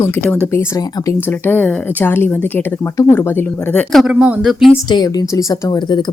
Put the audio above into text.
உங்ககிட்ட வந்து பேசுறேன் அப்படின்னு சொல்லிட்டு சார்லி வந்து கேட்டதுக்கு மட்டும் ஒரு பதில் ஒன்று வருது. அதுக்கப்புறமா வந்து ப்ளீஸ் ஸ்டே அப்படின்னு சொல்லி சத்தம் வருது. அதுக்கு.